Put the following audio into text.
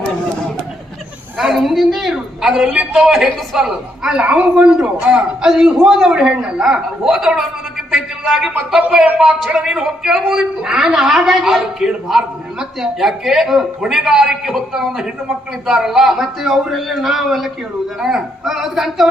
ನಾನು ಹಿಂದಿಂದ ಇರುವುದು. ಅದ್ರಲ್ಲಿದ್ದವ ಹೆಂಗಸಲ್ಲ. ಅಲ್ಲ, ಅವನು ಬಂದ್ರು. ಅದು ಈಗ ಹೋದವಳು ಹೆಣ್ಣಲ್ಲ. ಹೋದವಳು ಅನ್ನೋದಕ್ಕಿಂತ ಹೆಚ್ಚಿನದಾಗಿ ಮತ್ತೊಬ್ಬ ಎಂಬ ಅಕ್ಷರ ನೀನು ಹೋಗಿ ಕೇಳಬಹುದಿತ್ತು. ನಾನು ಹಾಗಾಗಿ ಆದ್ರೆ ಕೇಳಬಾರ್ದು. ಮತ್ತೆ? ಯಾಕೆ? ಹೊಣೆಗಾರಿಕೆ ಹೊತ್ತ ನನ್ನ ಹೆಣ್ಣು ಮಕ್ಕಳಿದ್ದಾರಲ್ಲ. ಮತ್ತೆ ಅವರೆಲ್ಲ ನಾವೆಲ್ಲ ಕೇಳುವುದ? ಅದಕ್ಕೆ.